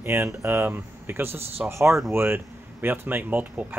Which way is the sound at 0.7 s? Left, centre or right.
Right.